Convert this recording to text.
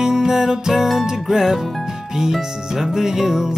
That'll turn to gravel, pieces of the hills.